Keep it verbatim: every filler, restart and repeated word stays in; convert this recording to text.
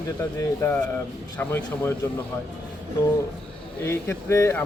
যেটা যে এটা সাময়িক সময়ের জন্য হয়। তো এই ক্ষেত্রে।